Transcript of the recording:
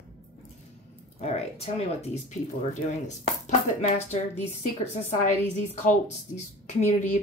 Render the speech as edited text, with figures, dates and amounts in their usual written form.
All right, tell me what these people are doing. This puppet master, these secret societies, these cults, these community